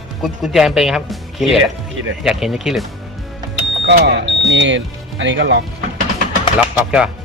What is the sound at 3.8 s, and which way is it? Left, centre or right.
Speech, right.